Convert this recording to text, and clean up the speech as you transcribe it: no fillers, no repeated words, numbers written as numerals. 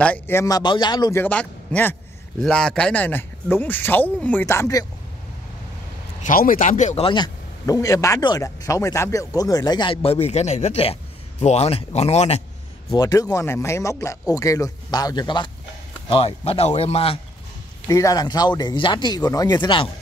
Đấy, em báo giá luôn cho các bác nha. Là cái này này, đúng 68 triệu. 68 triệu các bác nha. Đúng em bán rồi đấy, 68 triệu có người lấy ngay, bởi vì cái này rất rẻ. Vỏ này còn ngon này, vỏ trước ngon này, máy móc là ok luôn, bao cho các bác. Rồi, bắt đầu em đi ra đằng sau để cái giá trị của nó như thế nào.